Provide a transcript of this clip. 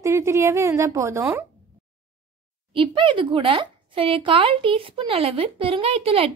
திரி திரியாகவே இருந்தால் போதும். இப்போ இது கூட சரி 1/4 டீஸ்பூன் அளவு பெருங்காயத்தூள் ஆட்.